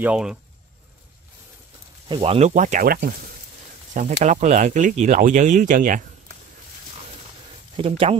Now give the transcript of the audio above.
Vô nữa. Thấy quận nước quá trời quá đất nè. Xong thấy cái lóc cái liếc gì lội dưới chân vậy. Thấy trống trống.